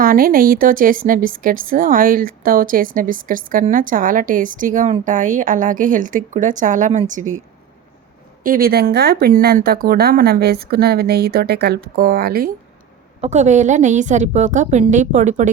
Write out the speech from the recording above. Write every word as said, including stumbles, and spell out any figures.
కానీ నెయ్యితో చేసిన బిస్కెట్స్ ఆయిల్తో చేసిన బిస్కెట్స్ కన్నా చాలా టేస్టీగా ఉంటాయి. అలాగే హెల్త్కి కూడా చాలా మంచివి. ఈ విధంగా పిండి అంతా కూడా మనం వేసుకున్న నెయ్యితోటే కలుపుకోవాలి. ఒకవేళ నెయ్యి సరిపోక పిండి పొడి పొడి.